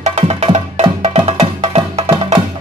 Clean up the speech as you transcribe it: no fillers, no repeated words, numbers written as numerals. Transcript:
(no speech)